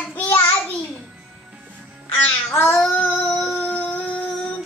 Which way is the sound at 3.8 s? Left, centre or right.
Centre.